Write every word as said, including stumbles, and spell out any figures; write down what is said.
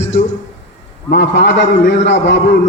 మా ఫాదరు లేదురా బాబు.